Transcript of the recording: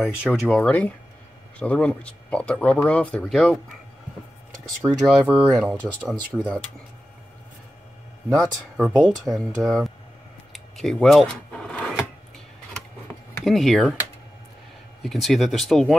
I showed you already. There's another one. Let me just pop that rubber off. There we go. Take a screwdriver and I'll just unscrew that nut or bolt. And okay, well, in here you can see that there's still one.